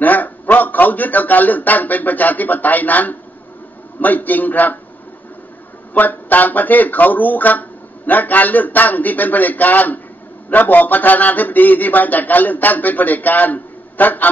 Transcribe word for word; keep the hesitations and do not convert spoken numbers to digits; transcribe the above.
นะเพราะเขายึดเอาการเลือกตั้งเป็นประชาธิปไตยนั้น ไม่จริงครับ ว่าต่างประเทศเขารู้ครับนะการเลือกตั้งที่เป็นเผด็จการ ระบอบประธานาธิบดีที่มาจากการเลือกตั้งเป็นเผด็จการทั้ง